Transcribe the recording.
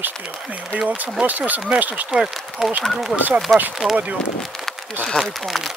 Pustio. I ovdje sam ostavio sam nešto što je, a ovo sam drugo sad baš provadio, isipao i povadio.